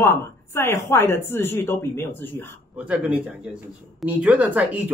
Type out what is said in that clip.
话嘛，再坏的秩序都比没有秩序好。我再跟你讲一件事情，你觉得在一九